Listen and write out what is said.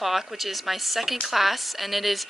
O'clock, which is my second class, and it is